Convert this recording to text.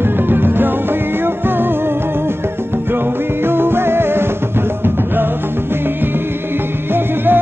Don't be a fool, throw me away. Just love me. Won't you love?